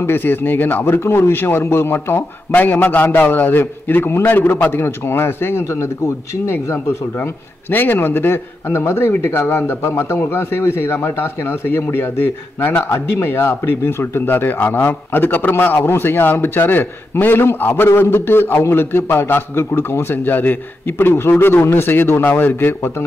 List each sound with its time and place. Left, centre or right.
0.0 s a man's voice: left
0.8 s a man's voice: left